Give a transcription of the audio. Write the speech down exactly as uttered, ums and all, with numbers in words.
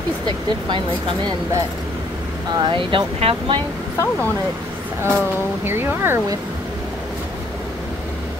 Stick did finally come in, but I don't have my phone on it. So here you are with